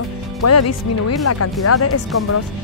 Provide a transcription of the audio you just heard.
puede disminuir la cantidad de escombros.